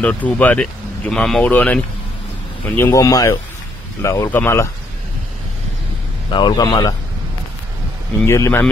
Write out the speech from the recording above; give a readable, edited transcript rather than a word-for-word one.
Ɗo Touba de, juma mawɗo o nani. On ƴingo maayo. Laawol kam alaa. Laawol kam alaa. Min jirlima.